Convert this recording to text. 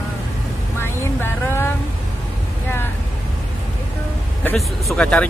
Main bareng, ya itu. Tapi suka cari.